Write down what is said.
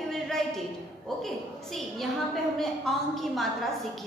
We will write it. Okay, see, यहाँ पे हमने अंग की मात्रा सीखी।